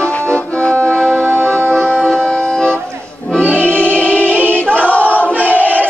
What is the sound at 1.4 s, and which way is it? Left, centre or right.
Music, centre.